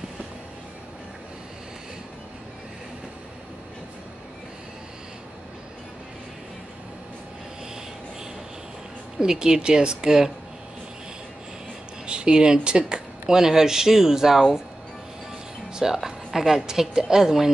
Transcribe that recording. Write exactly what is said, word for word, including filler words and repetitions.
Look at Jessica. She done took one of her shoes off. So I gotta take the other one.